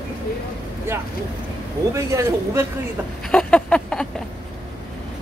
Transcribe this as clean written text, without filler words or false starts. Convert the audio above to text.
야, 500이 아니라 500근이다.